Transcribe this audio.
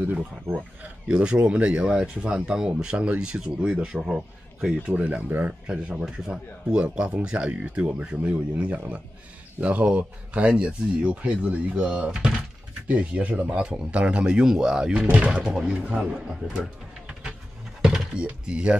对着卡座。有的时候我们在野外吃饭，当我们三个一起组队的时候，可以坐在两边，在这上面吃饭，不管刮风下雨，对我们是没有影响的。然后海燕姐自己又配置了一个便携式的马桶，当然她没用过啊，用过我还不好意思看了啊，这事儿。底下。